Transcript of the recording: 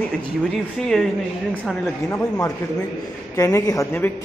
अजीब अजीब सी energy drinks आने लगी ना भाई मार्केट में, कहने की हद नहीं।